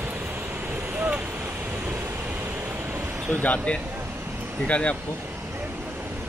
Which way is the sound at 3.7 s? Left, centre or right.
Left.